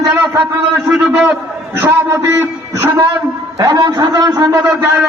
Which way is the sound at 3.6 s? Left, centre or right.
Right.